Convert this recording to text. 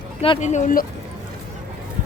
Lalo.